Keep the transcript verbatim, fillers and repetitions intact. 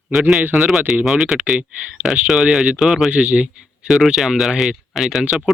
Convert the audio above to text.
घटनेसंदर्भातील माऊली कटके राष्ट्रवादी अजित पवार पक्षाचे शिरूरचे आमदार आहेत आणि त्यांचा फोटो.